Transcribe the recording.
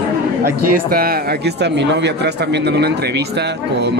Aquí está mi novia atrás también dando una entrevista con